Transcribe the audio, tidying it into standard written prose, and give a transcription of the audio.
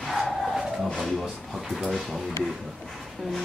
No, but he was hospitalized for how many days?